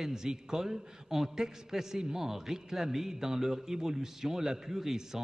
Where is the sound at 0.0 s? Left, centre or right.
Centre.